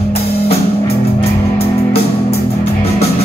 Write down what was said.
(no speech)